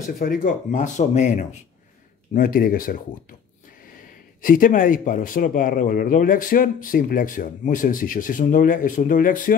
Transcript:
Se fabricó más o menos. No tiene que ser justo. Sistema de disparo, solo para revólver. Doble acción, simple acción. Muy sencillo. Si es un doble acción.